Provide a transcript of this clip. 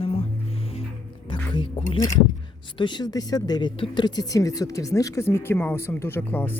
Такий колір. 169. Тут 37% знижки з Мікі Маусом, дуже класно.